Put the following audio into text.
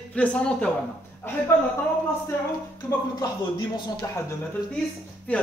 في les salons تاعنا. احبائنا، trois places تاعو كما راكم تلاحظوا ال dimensions تاعها 2 متر 10 فيها.